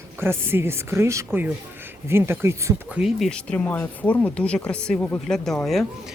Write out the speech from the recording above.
Красиві з кришкою. Він такий цупкий, більш тримає форму, дуже красиво виглядає.